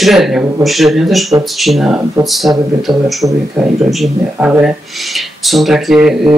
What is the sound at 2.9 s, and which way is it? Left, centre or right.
Speech, centre.